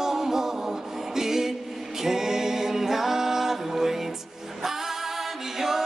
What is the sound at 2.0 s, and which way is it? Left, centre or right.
A capella, centre.